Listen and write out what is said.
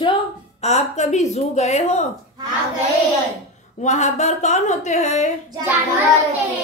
आप कभी जू गए हो? हाँ गए। वहाँ पर कौन होते हैं? जानवर होते हैं।